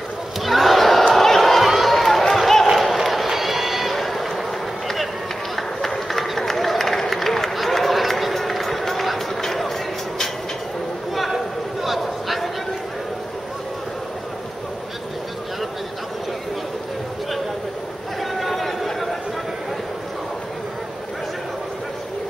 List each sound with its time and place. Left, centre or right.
0.4 s a sound: centre
2.8 s run: centre
5.6 s run: centre
9.4 s music: centre
11.1 s a sound: centre
18.4 s chatter: centre